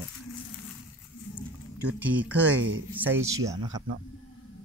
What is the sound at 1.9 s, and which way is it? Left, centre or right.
Speech, centre.